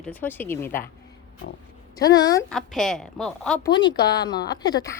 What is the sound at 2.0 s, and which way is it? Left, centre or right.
Speech, centre.